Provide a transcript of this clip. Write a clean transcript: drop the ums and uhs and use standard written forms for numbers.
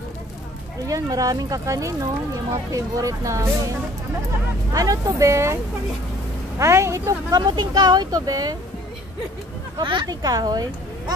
Ayan, maraming kakanin, no? Yung mga favorite namin. Ano to, be? Ay, ito, kamuting kahoy to, be. Kamuting kahoy.